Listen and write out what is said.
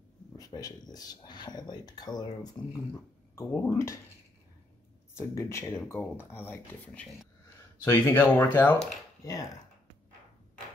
Especially this highlight color of gold. It's a good shade of gold. I like different shades. So you think that'll work out? Yeah.